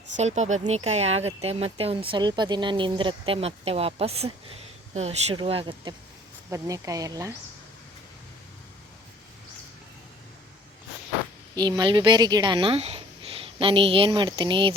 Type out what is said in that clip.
ಸ್ವಲ್ಪ ಬದನೆಕಾಯಿ ಆಗುತ್ತೆ, ಮತ್ತು ಒಂದು ಸ್ವಲ್ಪ ದಿನ ನಿಂದಿರುತ್ತೆ, ಮತ್ತೆ ವಾಪಸ್ ಶುರುವಾಗುತ್ತೆ ಬದನೆಕಾಯಿ ಎಲ್ಲ. ಈ ಮಲ್ಬೆರಿ ಗಿಡನ ನಾನೀಗ ಏನು ಮಾಡ್ತೀನಿ, ಇದು.